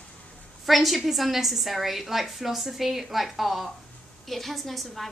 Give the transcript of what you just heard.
Friendship is unnecessary, like philosophy, like art. It has no survival.